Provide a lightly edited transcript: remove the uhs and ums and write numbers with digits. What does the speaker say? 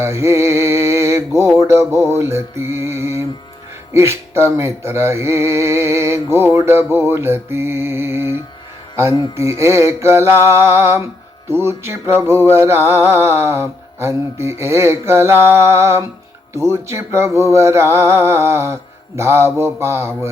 हे गोड बोलती, इष्टमित्र हे गोड बोलती. अंती एकला तूची प्रभुवरा, अंती एकला तूची प्रभुवरा, धाव पाव.